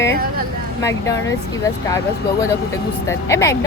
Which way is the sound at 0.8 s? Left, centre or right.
Centre.